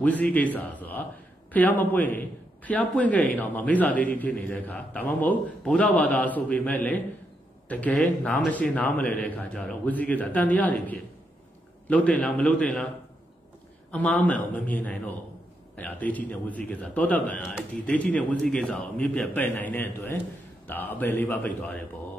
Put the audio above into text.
ဝိသိကိစ္စဆိုတာ ဖျားမပွင့်ရင် ဖျားပွင့်ခဲ့ရင်တော့မှ မိစ္ဆာဒိဋ္ဌိဖြစ်နေတဲ့အခါ ဒါမှမဟုတ် ဗုဒ္ဓဘာသာဆိုပေမဲ့လည်း တကယ်နားမရှင်းနားမလဲတဲ့အခါကျတော့ ဝိသိကိစ္စတန်တရားတွေဖြစ် လှုပ်တင်လားမလှုပ်တင်လား အမှားအမှန်ကိုမမြင်နိုင်တော့ အဲဒါဒိဋ္ဌိနဲ့ဝိသိကိစ္စ။ သောတာပန်က ဒီဒိဋ္ဌိနဲ့ဝိသိကိစ္စကိုအမြင့်ပြတ်ပယ်နိုင်တဲ့အတွက် ဒါအပယ်လေးပါးပိတ်သွားတယ်ပေါ့။